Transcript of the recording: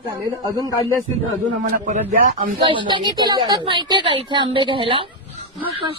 चालेल, अजून काढले असतील तर अजून आम्हाला परत द्या. आमचा कष्ट किती लागतात माहितीये का इथे आंबे घ्यायला? मग.